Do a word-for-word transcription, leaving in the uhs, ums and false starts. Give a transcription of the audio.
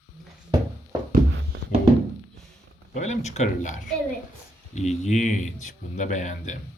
Oo. Böyle mi çıkarırlar? Evet. İlginç. Bunu da beğendim.